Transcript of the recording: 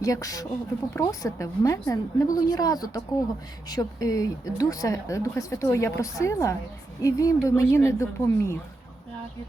Якщо ви попросите, в мене не було ні разу такого, щоб Духа Святого я просила, і він би мені не допоміг.